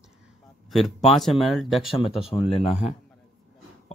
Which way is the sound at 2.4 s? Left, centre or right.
Left.